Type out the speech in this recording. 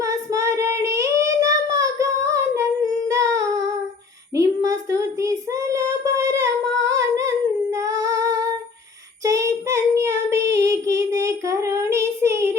ಸ್ಮರಣೆ ನಮಗಾನಂದ, ನಿಮ್ಮ ಸ್ತುತಿಸಲ ಪರಮಾನಂದ. ಚೈತನ್ಯ ಬೇಕಿದೆ ಕರುಣಿಸಿರಿ.